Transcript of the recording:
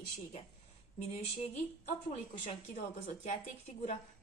Minőségi, aprólékosan kidolgozott játékfigura.